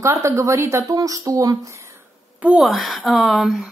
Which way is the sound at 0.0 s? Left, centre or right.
Right.